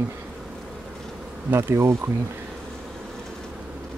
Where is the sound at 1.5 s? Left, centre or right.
Right.